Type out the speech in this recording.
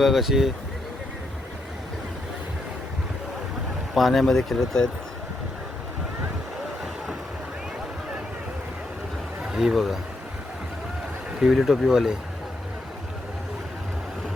कशी पाण्यामध्ये खेळत आहेत. ही बघा पिवली टोपीवाले.